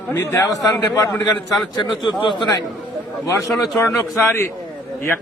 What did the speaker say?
మీ దేవస్థానం department కానీ చాలా చిన్న చూపు చూస్తున్నాయి. వర్షంలో చూడండి ఒకసారి.